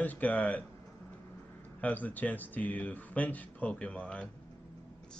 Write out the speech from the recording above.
Flinchgaut has the chance to flinch Pokemon.